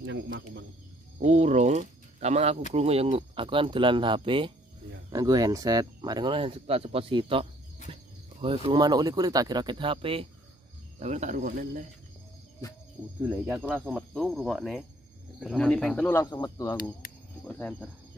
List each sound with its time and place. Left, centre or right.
0.0 s speech: right
1.2 s speech: right
13.2 s speech: centre